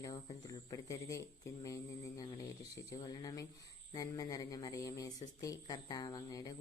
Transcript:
പ്രലോഭനത്തിൽ ഉൾപ്പെടുത്തരുതേ, തിന്മയിൽ നിന്ന് ഞങ്ങളെ രക്ഷിച്ചു കൊള്ളണമേ. നന്മ നിറഞ്ഞ മറിയമേ സ്വസ്തി, കർത്താവ് അങ്ങയുടെ.